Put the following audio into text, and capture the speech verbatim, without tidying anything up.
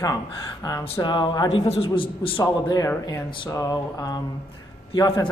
Come. Um, so our defense was, was, was solid there, and so um, the offense.